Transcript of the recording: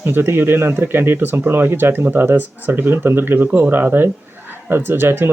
ಜೊತೆಗೆ ಇವ್ರು ಏನಂತಾರೆ, ಕ್ಯಾಂಡಿಡೇಟು ಸಂಪೂರ್ಣವಾಗಿ ಜಾತಿ ಮತ್ತು ಆದಾಯ ಸರ್ಟಿಫಿಕೇಟ್ ತಂದಿರಲೇಬೇಕು. ಅವರ ಆದಾಯ, ಜಾತಿ.